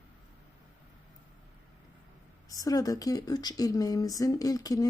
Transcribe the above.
Sıradaki 3 ilmeğimizin ilkini